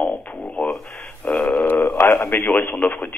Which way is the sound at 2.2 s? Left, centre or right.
Left.